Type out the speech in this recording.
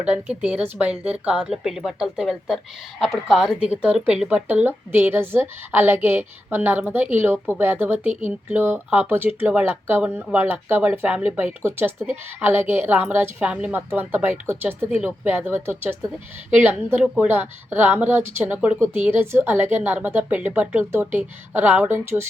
ధీరజ్ బయలుదేరి కారులో పెళ్లి బట్టలతో వెళ్తారు. అప్పుడు కారు దిగుతారు పెళ్లి బట్టల్లో ధీరజ్ అలాగే నర్మద. ఈలోపు వేదవతి ఇంట్లో ఆపోజిట్లో వాళ్ళ అక్క వాళ్ళ ఫ్యామిలీ బయటకు వచ్చేస్తుంది. అలాగే రామరాజు ఫ్యామిలీ మొత్తం అంతా బయటకు వచ్చేస్తుంది. ఈ లోపు వేదవతి వచ్చేస్తుంది. వీళ్ళందరూ కూడా రామరాజు చిన్న కొడుకు ధీరజ్ అలాగే నర్మద పెళ్లి బట్టలతోటి రావడం చూసి.